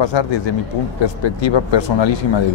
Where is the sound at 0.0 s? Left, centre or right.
Left.